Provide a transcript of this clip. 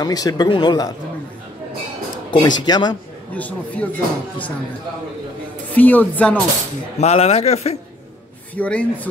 Se Bruno l'altro. Come si chiama? Io sono Fio Zanotti, salve. Fio Zanotti. Ma all'anagrafe? Fiorenzo.